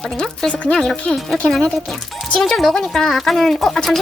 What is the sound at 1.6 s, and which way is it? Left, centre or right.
Speech, centre.